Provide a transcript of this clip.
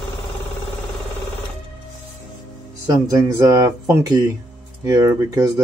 Something's funky here because